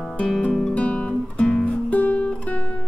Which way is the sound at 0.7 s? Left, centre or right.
Centre.